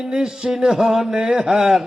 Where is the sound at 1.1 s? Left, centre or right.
Right.